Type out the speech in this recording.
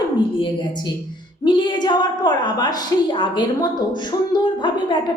মিলিয়ে গেছে। মিলিয়ে যাওয়ার পর আবার সেই আগের মতো সুন্দরভাবে ব্যাটারটা।